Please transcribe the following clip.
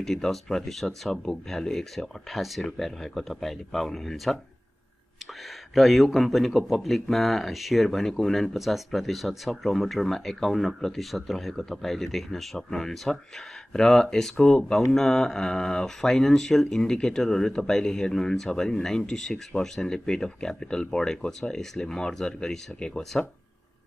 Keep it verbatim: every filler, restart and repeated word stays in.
दस प्रतिशत छ, बुक भ्यालु एक सय अठासी रुपियाँ रहेको तपाईँले पाउनुहुन्छ। र यो कम्पनीको पब्लिकमा सेयर भनेको उनापचास प्रतिशत छ, प्रमोटरमा एकाउन्न प्रतिशत रहेको तपाईँले देख्न सक्नुहुन्छ। र यसको बाउन्न फाइनेन्सियल इन्डिकेटरहरू तपाईँले हेर्नुहुन्छ भने ninety six पर्सेन्टले paid up capital बढेको छ, यसले मर्जर गरिसकेको छ।